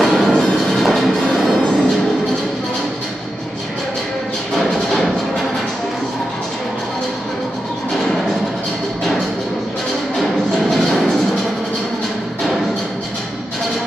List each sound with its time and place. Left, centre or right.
0.0 s music: centre
10.1 s music: centre